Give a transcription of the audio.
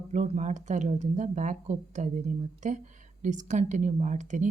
Upload ಮಾಡ್ತಾ ಇರೋದ್ರಿಂದ back ಹೋಗ್ತಾ ಇದ್ದೀನಿ ಮತ್ತು ಡಿಸ್ಕಂಟಿನ್ಯೂ ಮಾಡ್ತೀನಿ.